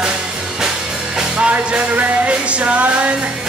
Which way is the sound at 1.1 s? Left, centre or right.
Right.